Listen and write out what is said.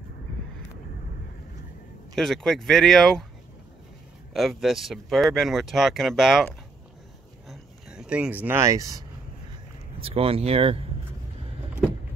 Here's a quick video of the Suburban we're talking about. Thing's nice. Let's go in here.